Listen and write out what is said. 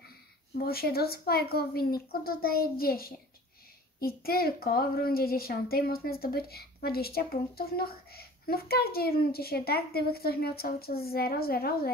Bo się do swojego wyniku dodaje 10. I tylko w rundzie 10 można zdobyć 20 punktów. No w każdej rundzie się da, gdyby ktoś miał cały czas 0, 0, 0.